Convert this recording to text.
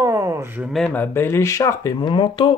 Je mets ma belle écharpe et mon manteau.